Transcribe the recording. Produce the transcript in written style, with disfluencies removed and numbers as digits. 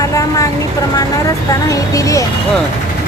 मला मागणीप्रमाणे रस्ता नाही दिली आहे.